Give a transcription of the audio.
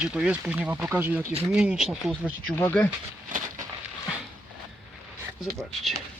Gdzie to jest? Później Wam pokażę, jak je wymienić, na co zwrócić uwagę. Zobaczcie.